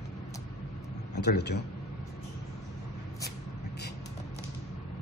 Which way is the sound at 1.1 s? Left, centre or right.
Left.